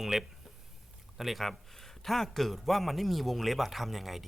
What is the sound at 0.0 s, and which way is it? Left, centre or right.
A man's voice, centre.